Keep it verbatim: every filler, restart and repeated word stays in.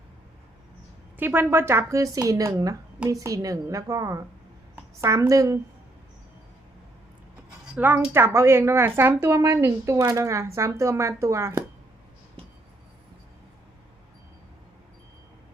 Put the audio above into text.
ที่เพิ่นบ่จับคือสี่หนึ่งเนาะมีสี่หนึ่งแล้วก็ สามหนึ่ง ลองจับเอาเองนะคะสามตัวมาหนึ่งตัวนะคะสามตัวมาตัว